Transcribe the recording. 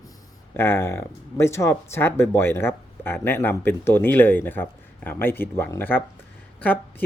ไม่ชอบชาร์จบ่อยๆนะครับแนะนำเป็นตัวนี้เลยนะครับไม่ผิดหวังนะครับ ครับ.